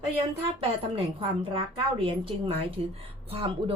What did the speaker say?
เพราะฉะนั้นถ้าแปลตำแหน่งความรักเก้าเหรียญจึงหมายถึงความอุด